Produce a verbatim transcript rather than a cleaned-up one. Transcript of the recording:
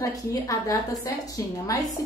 Aqui a data certinha, mas se